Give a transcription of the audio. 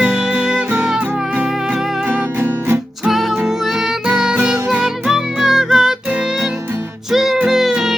나라 좌우의 나를 성공마가 된 진리의.